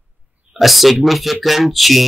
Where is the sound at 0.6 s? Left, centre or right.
Centre.